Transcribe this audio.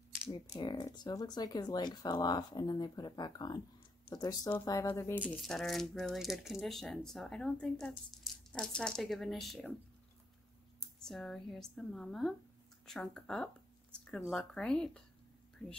Repaired. So it looks like his leg fell off and then they put it back on. But there's still 5 other babies that are in really good condition. So I don't think that's that big of an issue. So here's the mama. Trunk up. It's good luck, right? Pretty